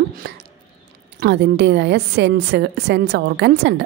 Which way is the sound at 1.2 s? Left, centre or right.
Right.